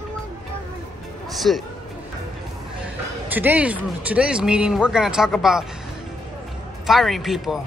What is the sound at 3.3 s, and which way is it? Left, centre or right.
Speech, centre.